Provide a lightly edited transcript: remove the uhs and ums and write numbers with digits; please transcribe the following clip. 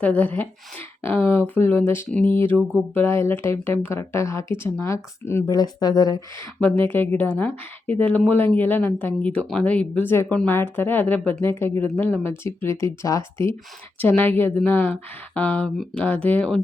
ಇದ್ದಾರೆ. ಫುಲ್ ಒಂದಷ್ಟು ನೀರು, ಗೊಬ್ಬರ ಎಲ್ಲ ಟೈಮ್ ಟೈಮ್ ಕರೆಕ್ಟಾಗಿ ಹಾಕಿ ಚೆನ್ನಾಗಿ ಬೆಳೆಸ್ತಾ ಇದ್ದಾರೆ ಬದನೇಕಾಯಿ ಗಿಡನ. ಇದೆಲ್ಲ ಮೂಲಂಗಿ ಎಲ್ಲ ನನ್ನ ತಂಗಿದು, ಅಂದರೆ ಇಬ್ಬರು ಸೇರ್ಕೊಂಡು ಮಾಡ್ತಾರೆ. ಆದರೆ ಬದನೇಕಾಯಿ ಗಿಡದ ಮೇಲೆ ನಮ್ಮ ಅಜ್ಜಿಗೆ ಪ್ರೀತಿ ಜಾಸ್ತಿ. ಚೆನ್ನಾಗಿ ಅದನ್ನು ಅದೇ ಒಂದು.